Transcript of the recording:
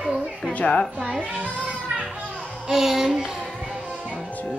4, Good job. 5. And 1, 2,